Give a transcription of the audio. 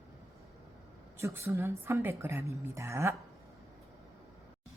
죽순은 300g입니다.